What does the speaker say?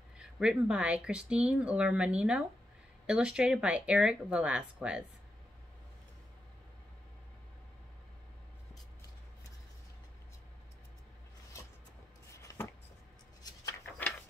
Written by Christine Lerminiello, illustrated by Eric Velasquez.